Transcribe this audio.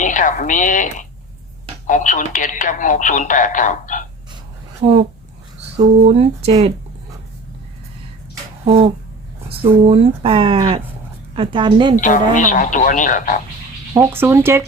นี่ครับ มี607กับ608ครับ 607 608อาจารย์เน้นตัวได้ มีสองตัวนี่แหละครับ 607